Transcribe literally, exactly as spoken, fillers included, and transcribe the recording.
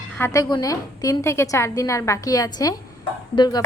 হাতে গুনে তিন থেকে চার দিন আর বাকি আছে দুর্গা।